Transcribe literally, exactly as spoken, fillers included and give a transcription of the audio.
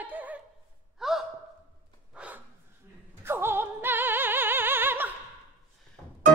Quand même.